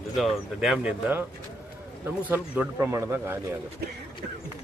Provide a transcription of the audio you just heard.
ಇದು ಡ್ಯಾಮ್ನಿಂದ ನಮಗೆ ಸ್ವಲ್ಪ ದೊಡ್ಡ ಪ್ರಮಾಣದಾಗ ಹಾನಿ ಆಗುತ್ತೆ.